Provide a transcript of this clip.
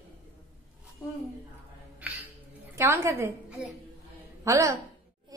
কেমন খেতে? ভালো।